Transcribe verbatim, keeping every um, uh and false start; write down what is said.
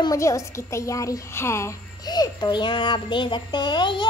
मुझे उसकी तैयारी है। तो यहाँ आप देख सकते हैं ये।